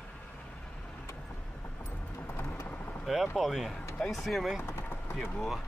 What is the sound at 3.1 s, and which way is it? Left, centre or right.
Speech, centre.